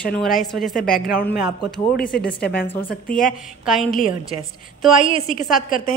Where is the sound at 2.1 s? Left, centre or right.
Left.